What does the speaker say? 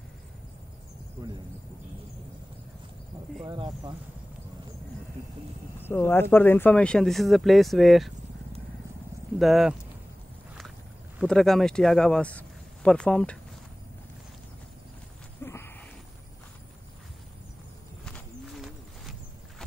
So as per the information, this is the place where the Putrakameshti Yaga was performed.